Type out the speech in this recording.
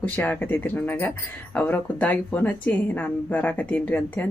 ಖುಷಿ ಆಗತೈತಿ ನನಗೆ. ಅವರ ಖುದ್ದಾಗಿ ಫೋನ್ ಹಚ್ಚಿ ನಾನು ಬರಾಕತ್ತೀನಿ ರೀ ಅಂತ.